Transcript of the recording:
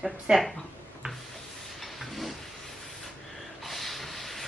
แซ่บๆ